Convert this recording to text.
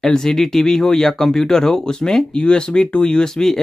LCD TV हो या computer हो, उसमें USB to USB